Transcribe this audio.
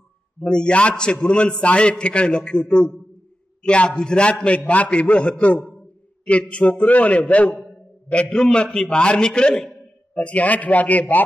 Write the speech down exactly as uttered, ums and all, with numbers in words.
મને યાદ છે, ગુણવંત શાહે એક ઠેકાણે લખ્યું હતું કે આ ગુજરાતમાં એક બાપ એવો હતો કે છોકરો અને વહુ બેડરૂમમાંથી બહાર નીકળે ને પછી આઠ વાગે બાપ.